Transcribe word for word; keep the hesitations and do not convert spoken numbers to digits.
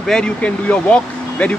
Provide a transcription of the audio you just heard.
Where you can do your walk, where you